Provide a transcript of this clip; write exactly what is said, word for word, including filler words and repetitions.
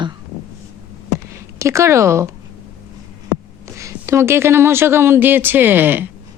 কি করো? তোমাকে এখানে মশা কামড় দিয়েছে।